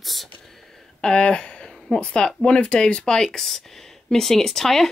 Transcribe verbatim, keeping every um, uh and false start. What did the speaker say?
Uh, what's that? One of Dave's bikes missing its tyre.